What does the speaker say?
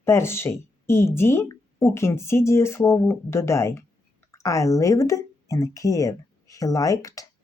Перший: ED у кінці дієслову додай. I lived in Kiev. He liked.